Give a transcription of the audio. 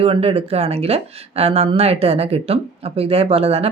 കൊണ്ട് എടുക്കുകയാണെങ്കിൽ നന്നായിട്ട് തന്നെ കിട്ടും. അപ്പോൾ ഇതേപോലെ തന്നെ.